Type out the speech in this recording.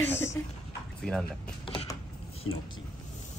次なんだっけ。ヒノキ。